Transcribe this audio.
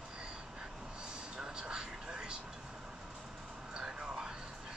It's been a tough few days. I know.